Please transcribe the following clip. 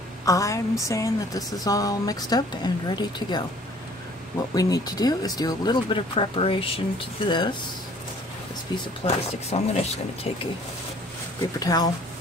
I'm saying that this is all mixed up and ready to go. What we need to do is do a little bit of preparation to this piece of plastic. So I'm just going to take a paper towel.